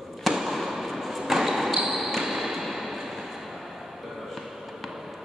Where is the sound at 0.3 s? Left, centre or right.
Centre.